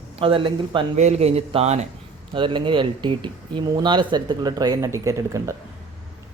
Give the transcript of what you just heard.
അതല്ലെങ്കിൽ പൻവേൽ കഴിഞ്ഞ് താനെ, അതല്ലെങ്കിൽ LTT, ഈ മൂന്നാല് സ്ഥലത്തേക്കുള്ള ട്രെയിനിന് ടിക്കറ്റ് എടുക്കേണ്ടത്.